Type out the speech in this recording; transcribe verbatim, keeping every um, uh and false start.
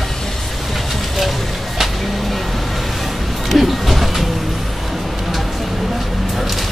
(no speech)